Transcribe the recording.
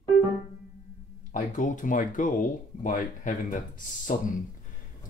I go to my goal by having that sudden.